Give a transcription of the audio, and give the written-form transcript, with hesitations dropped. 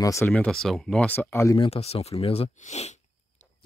Nossa alimentação, firmeza.